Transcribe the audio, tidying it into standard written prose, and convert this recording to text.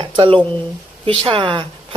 จะลงวิชา